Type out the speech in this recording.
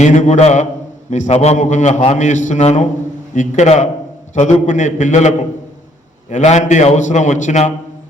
నేను కూడా మీ సభాముఖంగా హామీ ఇస్తున్నాను, ఇక్కడ చదువుకునే పిల్లలకు ఎలాంటి అవసరం వచ్చినా.